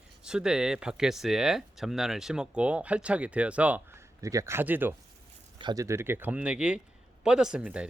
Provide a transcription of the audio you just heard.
수대의 바케스에 접란을 심었고 활착이 되어서 이렇게 가지도 이렇게 겁내기 뻗었습니다.